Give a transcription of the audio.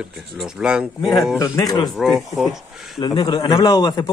Los blancos, Mira, los negros. Los rojos. Los negros. Han hablado hace poco.